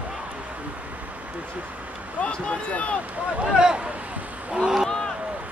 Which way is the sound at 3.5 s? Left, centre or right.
Centre.